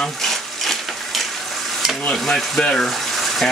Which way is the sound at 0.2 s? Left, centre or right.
Centre.